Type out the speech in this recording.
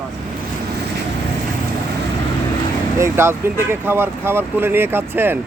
এই ডাস্টবিন থেকে খাবার তুলে নিয়ে খাচ্ছেন?